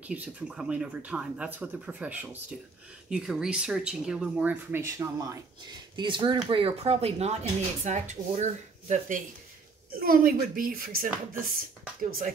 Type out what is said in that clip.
Keeps it from crumbling over time. That's what the professionals do. You can research and get a little more information online. These vertebrae are probably not in the exact order that they normally would be. For example, this goes like